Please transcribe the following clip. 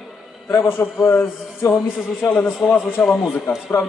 Треба, щоб з цього місця звучали не слова, звучала музика. Справді.